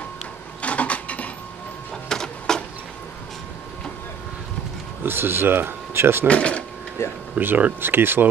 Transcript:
This is Chestnut Resort ski slope.